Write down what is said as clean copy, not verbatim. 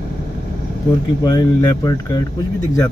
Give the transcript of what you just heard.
Porcupine, leopard cat, कुछ भी दिख जाता।